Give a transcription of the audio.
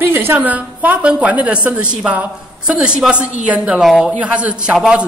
B 选项呢，花粉管内的生殖细胞，生殖细胞是 EN 的喽，因为它是小孢子。